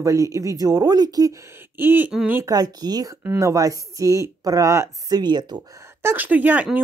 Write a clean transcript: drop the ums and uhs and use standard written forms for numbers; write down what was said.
Видеоролики и никаких новостей про Свету. Так что я не